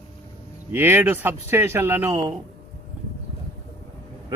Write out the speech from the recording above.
7 సబ్స్టేషన్లను.